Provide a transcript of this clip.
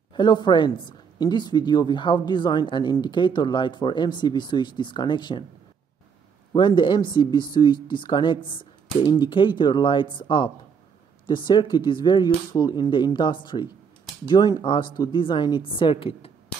Hello friends, in this video we have designed an indicator light for MCB switch disconnection. When the MCB switch disconnects, the indicator lights up. The circuit is very useful in the industry. Join us to design its circuit.